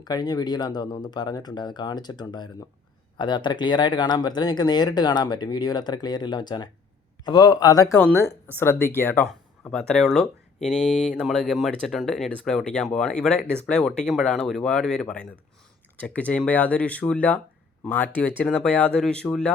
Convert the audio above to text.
കഴിഞ്ഞ വീഡിയോയിലാണെന്ന് തോന്നുന്നു ഒന്ന് പറഞ്ഞിട്ടുണ്ടായിരുന്നു, കാണിച്ചിട്ടുണ്ടായിരുന്നു. അത് അത്ര ക്ലിയറായിട്ട് കാണാൻ പറ്റത്തില്ല, നിങ്ങൾക്ക് നേരിട്ട് കാണാൻ പറ്റും. വീഡിയോയിൽ അത്ര ക്ലിയർ ഇല്ല മച്ചാനെ. അപ്പോൾ അതൊക്കെ ഒന്ന് ശ്രദ്ധിക്കുക കേട്ടോ. അപ്പോൾ അത്രയേ ഉള്ളൂ. ഇനി നമ്മൾ ഗം അടിച്ചിട്ടുണ്ട്. ഇനി ഡിസ്പ്ലേ ഒട്ടിക്കാൻ പോവാണ്. ഇവിടെ ഡിസ്പ്ലേ ഒട്ടിക്കുമ്പോഴാണ് ഒരുപാട് പേര് പറയുന്നത് ചെക്ക് ചെയ്യുമ്പോൾ യാതൊരു ഇഷ്യൂ ഇല്ല, മാറ്റി വെച്ചിരുന്നപ്പോൾ യാതൊരു ഇഷ്യൂ ഇല്ല.